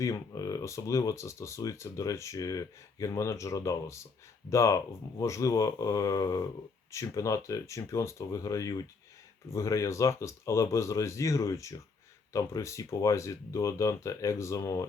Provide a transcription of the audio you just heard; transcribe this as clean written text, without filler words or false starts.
Особливо це стосується, до речі, генменеджера Далласа. Да, можливо, чемпіонство виграє захист, але без розігруючих, там при всій повазі до Данте Екзому.